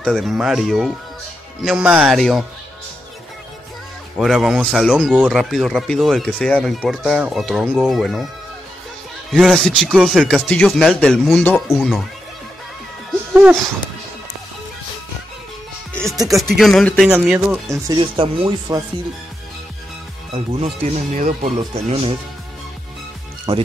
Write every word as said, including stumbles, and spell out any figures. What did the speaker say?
De Mario. No Mario. Ahora vamos al hongo, rápido, rápido, el que sea, no importa. Otro hongo, bueno. Y ahora sí, chicos, el castillo final del mundo uno. Uf. Este castillo no le tengan miedo, en serio está muy fácil. Algunos tienen miedo por los cañones.